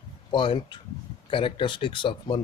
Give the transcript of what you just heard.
Point characteristics of